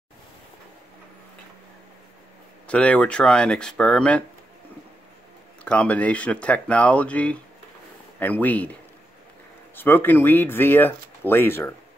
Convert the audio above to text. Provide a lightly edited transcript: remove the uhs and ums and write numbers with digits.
Today we're trying an experiment, combination of technology and weed. Smoking weed via laser.